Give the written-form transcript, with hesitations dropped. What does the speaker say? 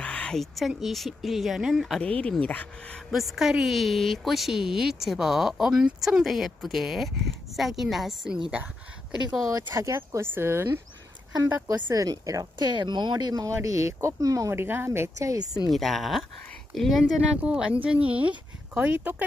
2021년은 월요일입니다. 무스카리 꽃이 제법 엄청 더 예쁘게 싹이 났습니다. 그리고 작약꽃은, 함박꽃은 이렇게 몽어리몽어리 꽃몽어리가 맺혀 있습니다. 1년 전하고 완전히 거의 똑같.